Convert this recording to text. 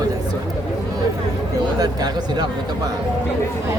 เดี๋ยวท่านการก็สิร่ำมันจะมา